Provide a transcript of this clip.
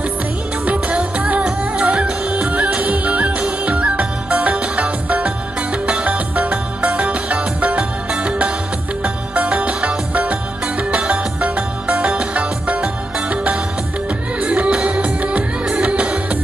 सैलुङ्गे चौतारी।